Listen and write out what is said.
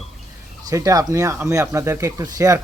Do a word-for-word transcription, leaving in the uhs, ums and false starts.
সেটা আপনি আমি আপনাদেরকে একটু শেয়ার।